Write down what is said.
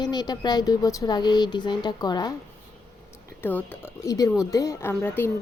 এটা প্রায় 2 বছর আগে এই ডিজাইনটা করা। তো ঈদের মধ্যে আমরা 3